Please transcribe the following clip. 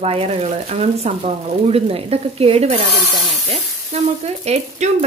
വയറുകൾ, അങ്ങനത്തെ സംഭവങ്ങൾ, ഉഴുന്ന്, ഇതൊക്കെ കേടുവരാതിരിക്കാനായിട്ട് നമുക്ക് ഏറ്റവും